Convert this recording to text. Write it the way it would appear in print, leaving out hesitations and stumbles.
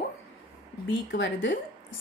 பிக்கு வருது.